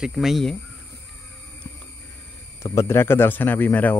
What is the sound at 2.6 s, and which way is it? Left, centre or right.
Speech, left.